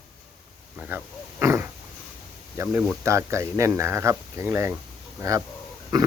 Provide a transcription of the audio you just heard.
นะครับ ย้ำในหมุดตาไก่แน่นหนาครับ แข็งแรงนะครับ